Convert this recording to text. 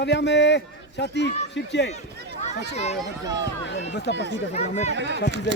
Stawiamy! Szati, szybciej! Chodź, chodź, bez napastnika zagramy. Szati.